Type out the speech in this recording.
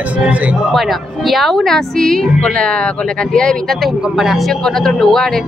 Sí. Bueno, y aún así, con la cantidad de habitantes en comparación con otros lugares.